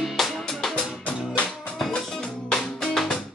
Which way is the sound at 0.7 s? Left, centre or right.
Left.